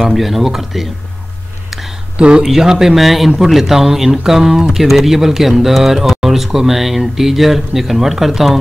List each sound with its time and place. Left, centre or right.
0.0 s speech: centre
1.7 s a sound: centre
2.1 s speech: centre
2.4 s speech: centre